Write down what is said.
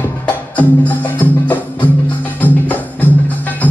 (no speech)